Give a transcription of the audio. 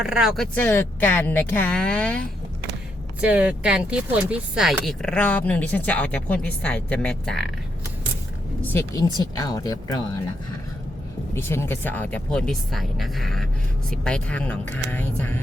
เราก็เจอกันนะคะ เจอกันที่พลพิสัยอีกรอบหนึ่งดิฉันจะออกจากพลพิสัยจะแม่จ๋า check in check out เรียบร้อยแล้วค่ะ ดิฉันก็จะออกจากโพนพิสัยนะคะ สิไปทางหนองคายจ้า